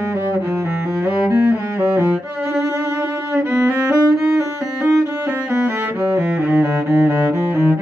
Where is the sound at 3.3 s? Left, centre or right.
Right.